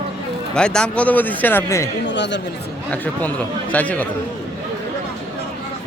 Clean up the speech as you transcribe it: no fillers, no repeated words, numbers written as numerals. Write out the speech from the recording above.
ভাই, দাম কত দিচ্ছেন আপনি? 15,000 বলেছি। 115। চাইছে কত?